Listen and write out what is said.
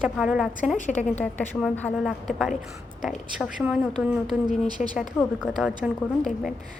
ভালো লাগছে না সেটা কিন্তু একটা সময় ভালো লাগতে পারে। তাই সবসময় নতুন নতুন জিনিসের সাথে অভিজ্ঞতা অর্জন করুন, দেখবেন।